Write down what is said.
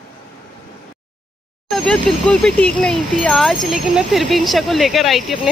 तबीयत बिल्कुल भी ठीक नहीं थी आज, लेकिन मैं फिर भी इंशा को लेकर आई थी अपने।